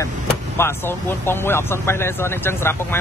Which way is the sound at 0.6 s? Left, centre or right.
Centre.